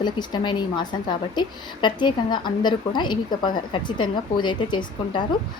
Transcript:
ఇష్టమైన ఈ మాసం కాబట్టి ప్రత్యేకంగా అందరూ కూడా ఇవి ఖచ్చితంగా పూజ అయితే చేసుకుంటారు.